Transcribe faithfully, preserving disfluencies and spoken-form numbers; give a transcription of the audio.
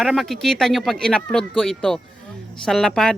Para makikita nyo pag in-upload ko ito. Sa lapad.